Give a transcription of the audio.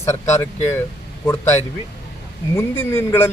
ಸರ್ಕಾರಕ್ಕೆ ಕೊಡ್ತಾ ಇದ್ವಿ. ಮುಂದಿನ ದಿನಗಳಲ್ಲಿ.